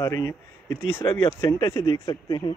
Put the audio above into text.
रही हैं। ये तीसरा भी आप सेंटर से देख सकते हैं।